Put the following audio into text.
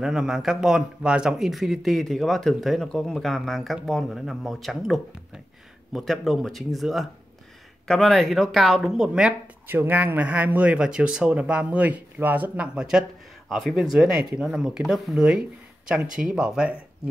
Nó là màng carbon, và dòng Infinity thì các bác thường thấy nó có một cái màng carbon của nó là màu trắng đục. Đấy, một thép đôm ở chính giữa. Cặp loa này thì nó cao đúng 1 mét, chiều ngang là 20 và chiều sâu là 30, loa rất nặng và chất. Ở phía bên dưới này thì nó là một cái lớp lưới trang trí bảo vệ.